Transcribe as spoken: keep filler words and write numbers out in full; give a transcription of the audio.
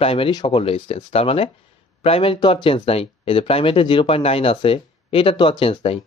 Primary সকল resistance. তার মানে প্রাইমারি তো আর চেঞ্জ নাই, এই যে প্রাইমারিতে zero point nine আছে, এটা তো আর চেঞ্জ নাই।